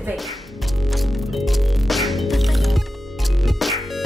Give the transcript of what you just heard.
Vem.